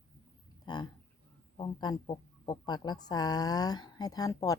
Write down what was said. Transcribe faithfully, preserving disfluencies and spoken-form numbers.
ค่ะ ป้องกันปกปกปักรักษาให้ท่านปลอด